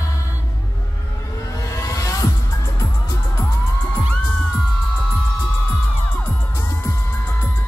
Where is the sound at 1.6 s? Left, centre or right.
Left.